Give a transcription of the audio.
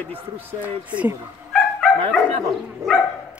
Distrusse il tripode. Ma che fine ha fatto?